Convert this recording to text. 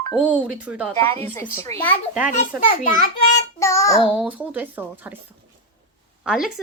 오, 우리 둘 다 딱 That is a 인식했어. Tree. 나도 That is a 했어. Tree. 나도 했어. 어, 서우도 했어. 잘했어. 알렉스.